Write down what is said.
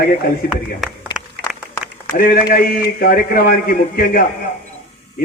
అలాగే కలిసి పెరిగాం. అదేవిధంగా ఈ కార్యక్రమానికి ముఖ్యంగా